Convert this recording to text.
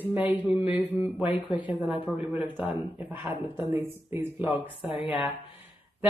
Made me move way quicker than I probably would have done if I hadn't have done these vlogs. So yeah.